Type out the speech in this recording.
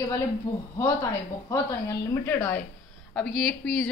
ये वाले बहुत आए, बहुत आए, अनलिमिटेड आए। अब ये एक पीस।